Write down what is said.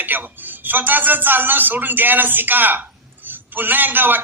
ठेवा. स्वतःच चालणं सोडून द्यायला शिका. पुन्हा एकदा.